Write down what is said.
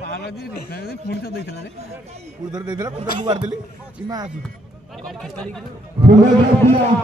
ପୁଣି ଥରେ ଦେଇଥିଲା ରେ। ପୁଣି ଥରେ ଦେଇଥିଲା, ପୁଣି ଥରେ ମୁଁ ମାରିଦେଲି। ଇମା। ସୁନ୍ଦର ଥିଲା।